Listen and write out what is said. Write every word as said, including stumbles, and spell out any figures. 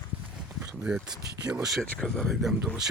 Продається тільки лошечка, зараз йдемо до лошечки.